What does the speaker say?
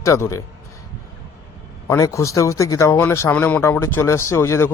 দূরে। অনেক খুঁজতে খুঁজতে গীতা ভবনের সামনে মোটামুটি চলে এসেছে। ওই যে দেখুন।